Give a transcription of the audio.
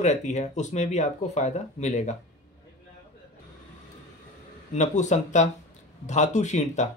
रहती है, उसमें भी आपको फ़ायदा मिलेगा। नपुंसकता, धातु क्षीणता।